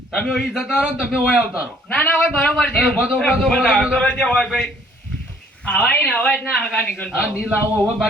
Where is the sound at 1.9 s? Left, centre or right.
Left.